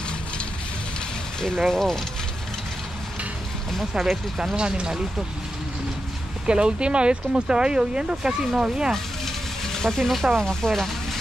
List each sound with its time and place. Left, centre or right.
1.7 s speech: centre
3.9 s speech: centre
4.6 s speech: right
6.4 s speech: right
9.8 s speech: centre